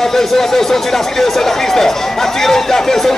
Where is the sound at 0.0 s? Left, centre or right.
Centre.